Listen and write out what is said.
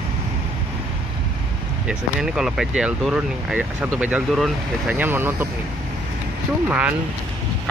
Biasanya ini kalau PJL turun nih, satu PJL turun biasanya menutup nih. Cuman